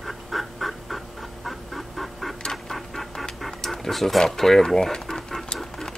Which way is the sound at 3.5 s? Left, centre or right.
Centre.